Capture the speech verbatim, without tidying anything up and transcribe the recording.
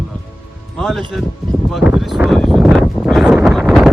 Maalesef bu bakteri sular yüzünden birçok